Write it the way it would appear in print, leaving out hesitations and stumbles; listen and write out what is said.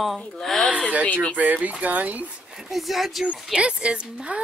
He loves his Is that your babies. baby, Gunny? Is that your... Yes. This is my.